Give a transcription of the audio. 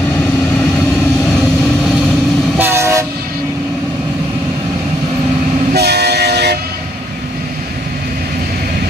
(no speech)